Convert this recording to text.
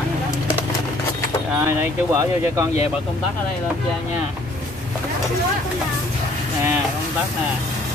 Rồi đây chú bỏ vô cho con về bật công tắc ở đây lên cho nha. Nè công tắc nè.